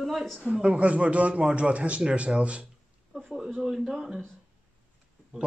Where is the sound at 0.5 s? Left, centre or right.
Right.